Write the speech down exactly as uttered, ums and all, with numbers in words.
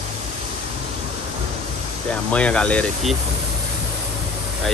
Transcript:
Tem a mãe, a galera aqui.